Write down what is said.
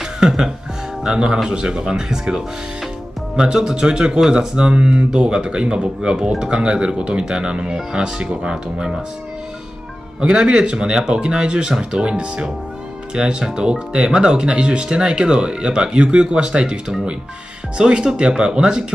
何の話をしてるか分かんないですけど、まあちょっとちょいちょいこういう雑談動画とか、今僕がぼーっと考えてることみたいなのも話していこうかなと思います。沖縄ビレッジもね、やっぱ沖縄移住者の人多いんですよ。沖縄移住者の人多くて、まだ沖縄移住してないけど、やっぱゆくゆくはしたいという人も多い。そういう人ってやっぱ同じ